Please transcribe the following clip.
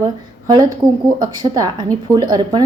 हळद कुंकू, अक्षता आणि फूल अर्पण.